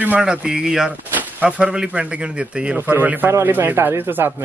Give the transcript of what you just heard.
Demand आती है कि यार आप फर वाली पैंट क्यों नहीं देते? ये लो फर वाली पैंट आ रही है इसके साथ में।